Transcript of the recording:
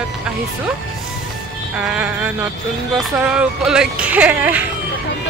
আহিছোঁ নতুন বছৰৰ উপলক্ষে।